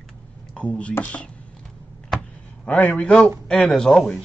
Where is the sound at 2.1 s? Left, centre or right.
Centre.